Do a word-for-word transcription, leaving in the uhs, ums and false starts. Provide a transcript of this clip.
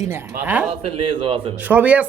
না হ্যাঁ? মাথাও আছে, লেজও আছে ভাই। সবই আছে।